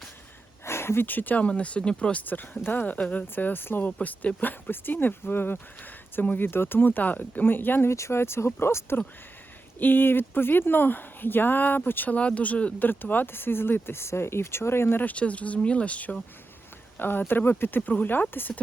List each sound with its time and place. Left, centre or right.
0.6 s a sound: left
1.0 s speech: left
2.2 s speech: left
4.0 s speech: left
7.9 s speech: left
9.7 s speech: left
12.1 s speech: left
12.8 s speech: left
15.0 s speech: left
17.0 s speech: left